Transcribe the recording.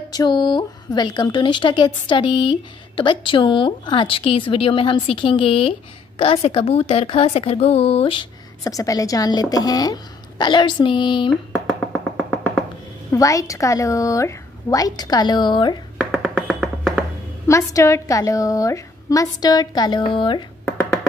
बच्चों, welcome to Nishtha kids study. तो बच्चों, आज की इस वीडियो में हम सीखेंगे क से कबूतर, ख से खरगोश। सबसे पहले जान लेते हैं colours name. White colour, white colour, mustard colour, mustard colour.